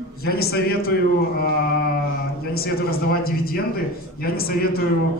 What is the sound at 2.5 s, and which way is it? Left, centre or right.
A man's voice, left.